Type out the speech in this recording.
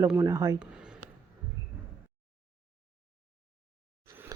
মনে হয়।